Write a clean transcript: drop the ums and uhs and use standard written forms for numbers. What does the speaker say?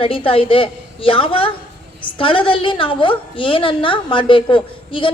ನಡೀತಾ ಇದೆ, ಯಾವ ಸ್ಥಳದಲ್ಲಿ ನಾವು ಏನನ್ನ ಮಾಡಬೇಕು. ಈಗ.